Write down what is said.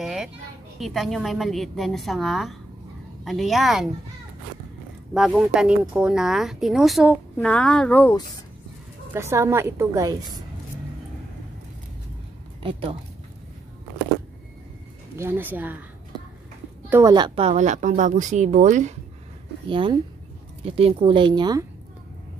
Kita nyo may maliit din na sanga. Ano yan? Bagong tanim ko na tinusok na rose. Kasama ito guys. Ito. Yan na siya. Ito wala pa. Wala pang bagong sibol. Yan. Ito yung kulay niya.